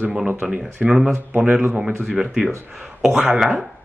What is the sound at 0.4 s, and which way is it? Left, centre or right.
Speech, right.